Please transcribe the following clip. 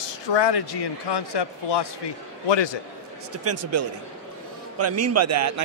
Strategy and concept philosophy, what is it? It's defensibility. What I mean by that, and I